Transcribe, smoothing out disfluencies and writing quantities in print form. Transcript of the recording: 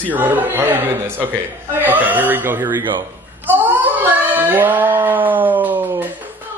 Here, how are we doing this? Okay. Okay, here we go, here we go. Oh! Wow.